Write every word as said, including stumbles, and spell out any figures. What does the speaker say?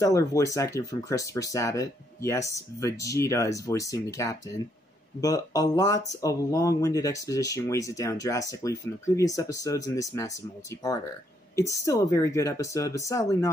Stellar voice acting from Christopher Sabat. Yes, Vegeta is voicing the captain. But a lot of long-winded exposition weighs it down drastically from the previous episodes in this massive multi-parter. It's still a very good episode, but sadly not.